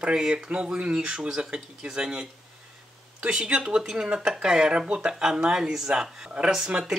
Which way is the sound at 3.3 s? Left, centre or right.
Centre.